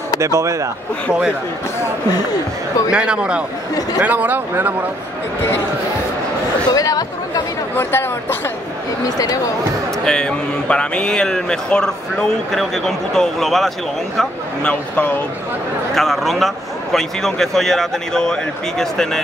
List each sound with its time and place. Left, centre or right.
0.2 s speech: right
2.9 s speech: centre
6.7 s chatter: left
7.7 s speech: left
10.0 s speech: centre
14.1 s speech: centre
15.9 s a man's voice: centre